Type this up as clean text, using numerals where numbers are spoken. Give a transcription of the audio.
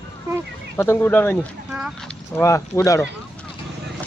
પતંગ ઉડાડવાની? હા. વાહ, ઉડાડો.